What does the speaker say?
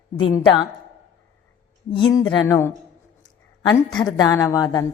ದಿಂದ ಇಂದ್ರನು ಅಂತರ್ಧಾನವಾದಂಥ.